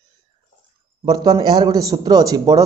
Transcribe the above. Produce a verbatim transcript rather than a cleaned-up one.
ବର୍ତ୍ତମାନ ଏହାର ଗୋଟେ ସୂତ୍ର ଅଛି, ବଡ଼।